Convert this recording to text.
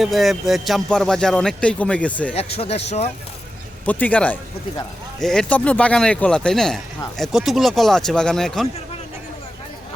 চাম্পার বাজার অনেকটাই কমে গেছে। 100-150 প্রতি গাড়ায়। প্রতি গাড়া। এর তো আপনার বাগানের কলা, তাই না? হ্যাঁ। কতগুলো কলা আছে বাগানে এখন?